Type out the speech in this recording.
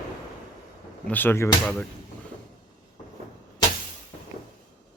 Na wszelki wypadek.